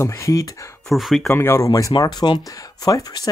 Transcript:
Some heat for free coming out of my smartphone. 5%